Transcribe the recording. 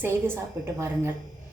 செய்து சாப்பிட்டு பாருங்கள்.